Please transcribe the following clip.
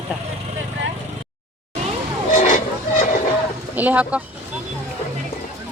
ಇಲ್ಲಿ ಹಾಕೋ.